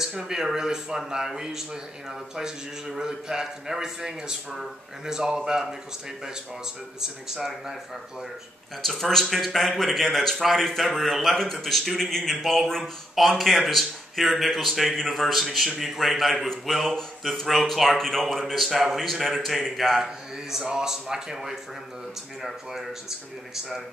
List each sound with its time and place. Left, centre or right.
0.0 s a man's voice: centre
7.0 s a man's voice: centre
8.8 s speech: centre
18.5 s a man's voice: centre